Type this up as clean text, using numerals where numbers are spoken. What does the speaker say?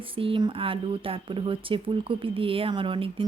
সিম, আলু, তারপরে হচ্ছে ফুলকপি দিয়ে আমার অনেকদিন।